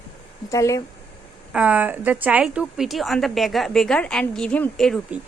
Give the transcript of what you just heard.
তাহলে the child took pity on the beggar and give him a rupee.